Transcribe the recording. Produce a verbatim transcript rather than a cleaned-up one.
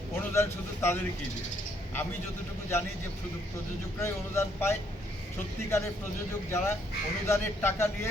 অনুদান শুধু তাদেরকেই দেবে। আমি যতটুকু জানি যে শুধু প্রযোজকরাই অনুদান পায়। সত্যিকারের প্রযোজক যারা অনুদানের টাকা নিয়ে।